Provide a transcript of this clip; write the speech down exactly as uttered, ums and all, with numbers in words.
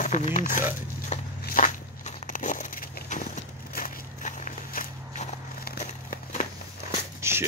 From the inside.